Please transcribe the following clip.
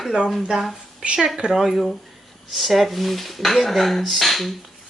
Wygląda w przekroju sernik wiedeński.